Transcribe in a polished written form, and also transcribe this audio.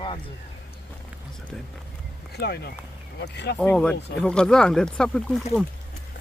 Wahnsinn. Was ist er denn? Ein kleiner, aber krass. Oh, aber ich wollte gerade sagen, der zappelt gut rum.